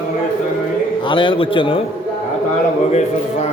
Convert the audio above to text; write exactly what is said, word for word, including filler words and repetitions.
ఆలయానికి వచ్చాను. పాతాళ భోగేశ్వర స్వామి.